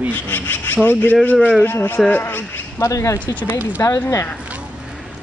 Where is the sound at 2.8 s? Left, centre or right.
Left.